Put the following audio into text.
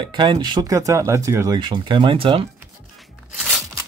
Kein Stuttgarter, Leipziger sage ich schon, kein Mainzer.